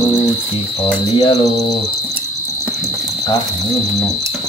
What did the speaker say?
Chỉ có lia lô. Cá nó.